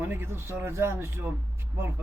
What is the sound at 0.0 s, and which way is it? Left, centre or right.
A man's voice, right.